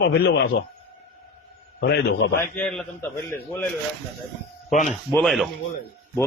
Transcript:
ભરી લો પાછો, ભરાઈ દો કપા. ભાઈ કે એટલે તમ તાર ભરી લેજો. બોલાવી લો રાજના સાહેબ. કોને બોલાવી લો. બોલાવી.